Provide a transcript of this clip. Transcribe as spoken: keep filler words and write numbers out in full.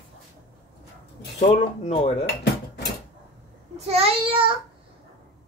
Solo no, ¿verdad? Solo.